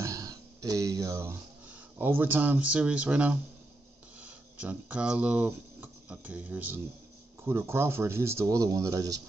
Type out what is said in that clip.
A overtime series right now. Giancarlo. Okay, here's Kutter Crawford. Here's the other one that I just